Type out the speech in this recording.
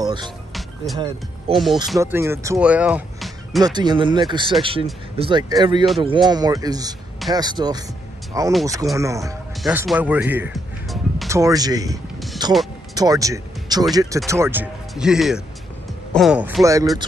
They had almost nothing in the toy aisle, nothing in the NECA section. It's like every other Walmart has stuff. I don't know what's going on. That's why we're here. Target, Target, Target to Target. Yeah. Flagler.